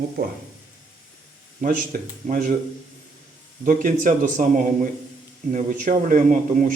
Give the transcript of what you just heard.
Опа. Бачите, майже до кінця, до самого ми не вичавлюємо, тому